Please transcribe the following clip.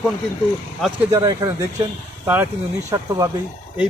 এখন কিন্তু আজকে যারা এখানে দেখছেন তারা কিন্তু নিঃস্বার্থভাবেই এই।